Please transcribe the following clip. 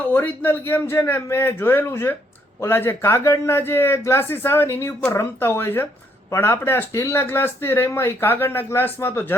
Original game છે ને, મેં જોયેલું છે, ઓલા જે કાગળના જે ગ્લાસીસ આવે ને એની ઉપર રમતા હોય છે, પણ આપણે આ સ્ટીલના ગ્લાસથી રમ્યા. એ કાગળના ગ્લાસમાં તો.